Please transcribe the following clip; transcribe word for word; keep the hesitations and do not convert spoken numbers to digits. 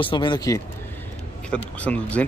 Vocês estão vendo aqui, que tá custando duzentos.